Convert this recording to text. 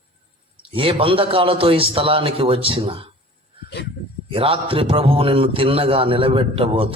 ఏ బంధకాలతో ఈ స్థలానికి వచ్చినా, ఈ రాత్రి ప్రభువు నిన్ను తిన్నగా నిలబెట్టబోతు.